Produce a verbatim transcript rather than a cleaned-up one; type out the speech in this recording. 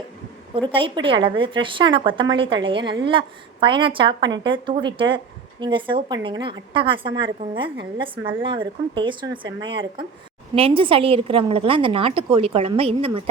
ஒரு கைப்பிடி அளவு ஃப்ரெஷ்ஷான கொத்தமல்லி தழையை நல்லா ஃபைனாக சாப் பண்ணிவிட்டு தூவிட்டு நீங்கள் சர்வ் பண்ணிங்கன்னா அட்டகாசமாக இருக்குங்க. நல்லா ஸ்மெல்லாகவும் இருக்கும், டேஸ்ட்டும் செம்மையாக இருக்கும். நெஞ்சு சளி இருக்கிறவங்களுக்கெல்லாம் இந்த நாட்டுக்கோழி குழம்பு இந்த மெத்தட்.